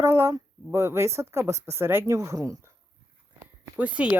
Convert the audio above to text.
Висадка безпосередньо в ґрунт. Посіяла.